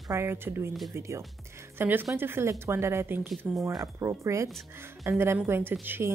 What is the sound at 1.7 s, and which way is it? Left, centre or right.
Speech, right.